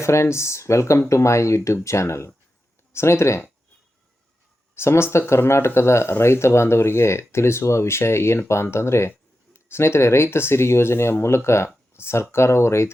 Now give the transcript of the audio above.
Friends, welcome to my YouTube channel. ಸ್ನೇಹಿತರೆ, ಸಮಸ್ತ ಕರ್ನಾಟಕದ ರೈತ ಬಾಂಧವರಿಗೆ ತಿಳಿಸುವ ವಿಷಯ ಏನಪ್ಪ ಅಂತಂದರೆ, ಸ್ನೇಹಿತರೆ, ರೈತ ಸಿರಿ ಯೋಜನೆಯ ಮೂಲಕ ಸರ್ಕಾರವು ರೈತ.